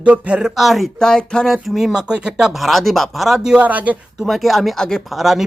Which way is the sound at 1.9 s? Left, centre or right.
Centre.